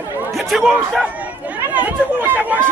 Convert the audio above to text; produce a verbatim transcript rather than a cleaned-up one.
Ngithi kuhle, ngithi kuhle.